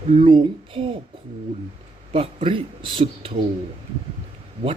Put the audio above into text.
หลวงพ่อคูณ ปริสุทโธ วัด